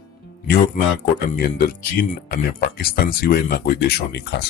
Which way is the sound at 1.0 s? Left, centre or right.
Left.